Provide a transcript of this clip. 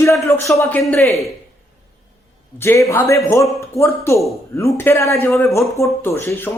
বসিরহাট লোকসভা কেন্দ্রে যেভাবে ভোট করত, লুঠেরারা যেভাবে ভোট করত, সেই সমস্ত।